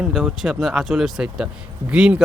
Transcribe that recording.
এটা হচ্ছে আপনার আঁচলের সাইডটা গ্রিন।